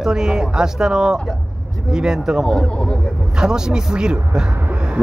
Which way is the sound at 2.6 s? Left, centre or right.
Centre.